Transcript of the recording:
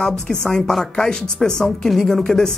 Cabos que saem para a caixa de inspeção que liga no QDC.